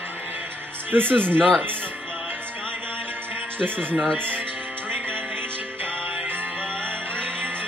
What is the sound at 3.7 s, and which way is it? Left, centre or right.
Speech, left.